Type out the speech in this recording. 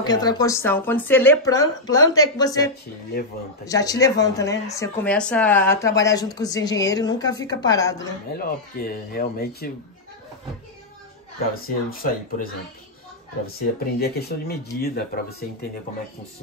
Que entra na construção. Quando você lê planta é que você já te levanta. Já te levanta, né? Você começa a trabalhar junto com os engenheiros e nunca fica parado, né? Melhor, porque realmente, pra você, isso aí, por exemplo, pra você aprender a questão de medida, pra você entender como é que funciona.